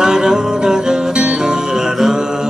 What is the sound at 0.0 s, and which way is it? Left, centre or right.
Music, centre.